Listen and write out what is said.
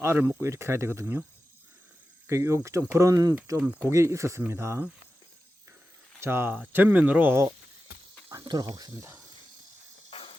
알을 먹고 이렇게 가야 되거든요. 여기 좀 그런 좀 곡이 있었습니다. 자, 전면으로 돌아가고 있습니다.